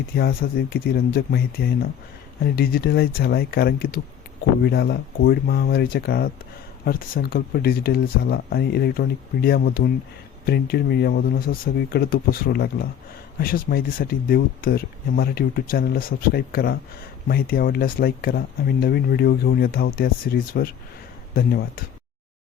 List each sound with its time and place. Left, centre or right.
0.2 s speech: left